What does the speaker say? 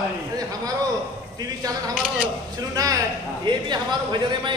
अरे हमारो TV channel, हमारो श्रीनू नायक, ये भी हमारो भजने में।